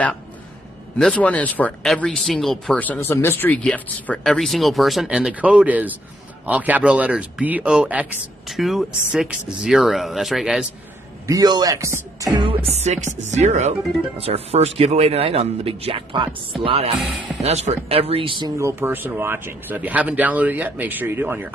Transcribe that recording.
App. And this one is for every single person. It's a mystery gift for every single person. And the code is all capital letters BOX260. That's right, guys. BOX260. That's our first giveaway tonight on the big jackpot slot app. And that's for every single person watching. So if you haven't downloaded it yet, make sure you do on your